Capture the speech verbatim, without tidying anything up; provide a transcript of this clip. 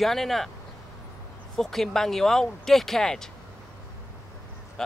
Gunning at? Fucking bang you out, dickhead.